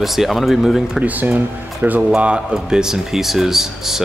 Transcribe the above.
Obviously, I'm gonna be moving pretty soon. There's a lot of bits and pieces, so.